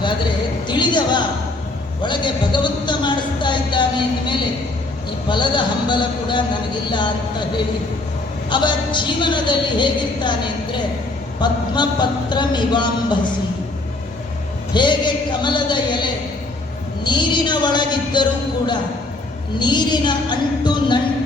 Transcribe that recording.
ಹಾಗಾದರೆ ತಿಳಿದವ ಒಳಗೆ ಭಗವಂತ ಮಾಡಿಸ್ತಾ ಇದ್ದಾನೆ ಅಂದಮೇಲೆ ಈ ಫಲದ ಹಂಬಲ ಕೂಡ ನನಗಿಲ್ಲ ಅಂತ ಹೇಳಿ ಅವ ಜೀವನದಲ್ಲಿ ಹೇಗಿರ್ತಾನೆ ಅಂದರೆ ಪದ್ಮಪತ್ರಮಿವಾಂಭಸಿ, ಹೇಗೆ ಕಮಲದ ಎಲೆ ನೀರಿನ ಒಳಗಿದ್ದರೂ ಕೂಡ ನೀರಿನ ಅಂಟು ನಂಟು.